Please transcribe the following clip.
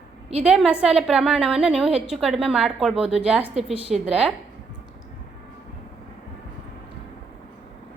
ಇದೇ ಮಸಾಲೆ ಪ್ರಮಾಣವನ್ನು ನೀವು ಹೆಚ್ಚು ಕಡಿಮೆ ಮಾಡ್ಕೊಳ್ಬೋದು ಜಾಸ್ತಿ ಫಿಶ್ ಇದ್ದರೆ.